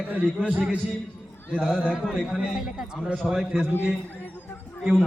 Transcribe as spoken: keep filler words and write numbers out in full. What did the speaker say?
একটা রিকোয়েস্ট রেখেছি যে দাদা দেখো, এখানে আমরা সবাই ফেসবুকে কেউ।